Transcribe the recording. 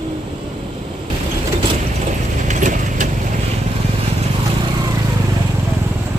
(no speech)